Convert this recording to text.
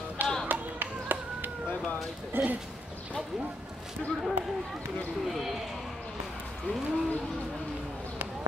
バイバイって。お、来てくれた。来てくれた。